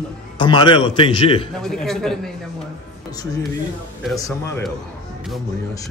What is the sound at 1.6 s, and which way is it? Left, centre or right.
Speech, centre.